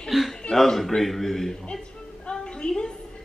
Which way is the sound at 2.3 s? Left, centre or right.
Left.